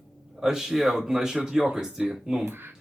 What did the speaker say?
А ще от насчет якості, ну.